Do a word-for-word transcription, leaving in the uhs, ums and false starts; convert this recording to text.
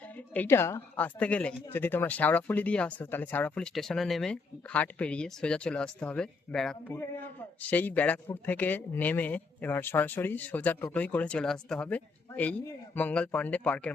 এইটা আসতে গেলে যদি তোমরা শেওড়াফুলি দিয়ে আসো, তাহলে শেওড়াফুলি স্টেশনে নেমে ঘাট পেরিয়ে সোজা চলে আসতে হবে ব্যারাকপুর। সেই ব্যারাকপুর থেকে নেমে এবার সরাসরি সোজা টোটোই করে চলে আসতে হবে এই মঙ্গল পাণ্ডে পার্কের।